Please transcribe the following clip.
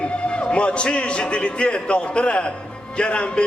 Ma çi ji dilîtiyê taltir e ger em.